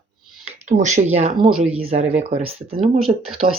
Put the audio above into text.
Тому що я можу її зараз використати. Ну, може, хтось.